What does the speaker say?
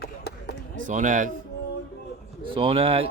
Sonel. Sonel.